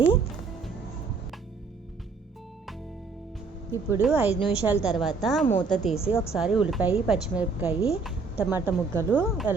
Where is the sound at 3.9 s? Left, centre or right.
Centre.